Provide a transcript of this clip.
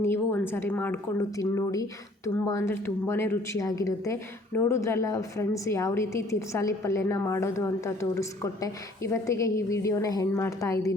ನೀವು ಒಂದ್ಸಾರಿ ಮಾಡಿಕೊಂಡು ತಿನ್ನೋಡಿ, ತುಂಬ ಅಂದರೆ ತುಂಬಾ ರುಚಿಯಾಗಿರುತ್ತೆ. ನೋಡಿದ್ರಲ್ಲ ಫ್ರೆಂಡ್ಸ್, ಯಾವ ರೀತಿ ತಿರ್ಸಾಲಿ ಪಲ್ಯನ ಮಾಡೋದು ಅಂತ ತೋರಿಸ್ಕೊಟ್ಟೆ. ಇವತ್ತಿಗೆ ಈ ವಿಡಿಯೋನ ಎಂಡ್ ಮಾಡ್ತಾ ಇದ್ದೀನಿ.